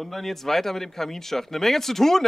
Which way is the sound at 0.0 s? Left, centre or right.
Centre.